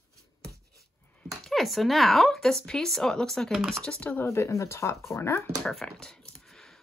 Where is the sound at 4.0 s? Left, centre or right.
Left.